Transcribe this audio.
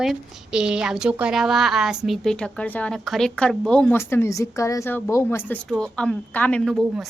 એ આવજો કરાવવા. આ સ્મિતભાઈ ઠક્કર છે અને ખરેખર બહુ મસ્ત મ્યુઝિક કરે છે, બહુ મસ્ત આમ કામ એમનું બહુ મસ્ત.